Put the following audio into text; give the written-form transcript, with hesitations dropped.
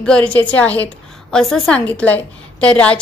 गरजेचे आहेत असं सांगितलंय. तर राज.